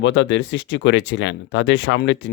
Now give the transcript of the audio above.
দেবতাদের সৃষ্টি করেছিলেন। তাদের সামনে তিনি।